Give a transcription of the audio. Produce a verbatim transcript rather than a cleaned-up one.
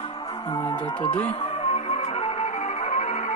Вона йде туди.